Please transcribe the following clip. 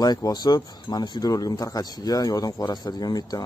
Like bosib, mana shu videorolikimni tarqatishiga yordam qilib degan umiddaman.